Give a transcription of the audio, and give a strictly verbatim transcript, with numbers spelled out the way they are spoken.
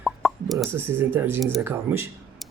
Burası sizin tercihinize kalmış.